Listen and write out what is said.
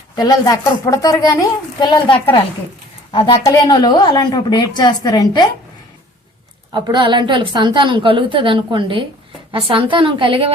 పిల్లలు దక్కరు, పుడతారు కానీ పిల్లలు దక్కరు వాళ్ళకి. ఆ దక్కలేని వాళ్ళు అలాంటప్పుడు ఏం చేస్తారంటే, అప్పుడు అలాంటి వాళ్ళకి సంతానం కలుగుతుంది అనుకోండి. ఆ సంతానం కలిగే.